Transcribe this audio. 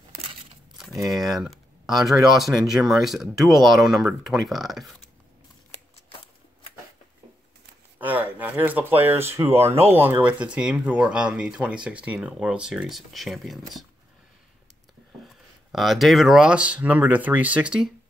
And Andre Dawson and Jim Rice, dual auto, number 25. All right, now here's the players who are no longer with the team who were on the 2016 World Series champions. David Ross, number to 360.